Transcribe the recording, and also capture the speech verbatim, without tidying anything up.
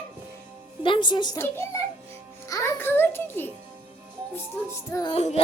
Ben bir şey açtım. Çekil lan. Ben kara kedi. Uçtum uçtum.